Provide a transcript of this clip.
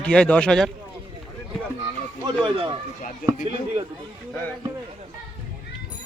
TI 10,000।